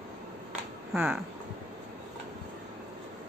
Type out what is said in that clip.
हाँ।